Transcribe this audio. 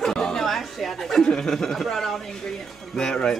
No, actually I didn't. I brought all the ingredients from That right.